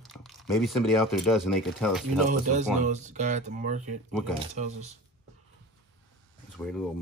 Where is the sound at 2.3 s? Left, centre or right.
Centre.